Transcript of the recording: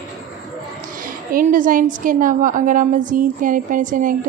इन designs के अलावा अगर आप मज़ीद प्यारे प्यारे से नेक।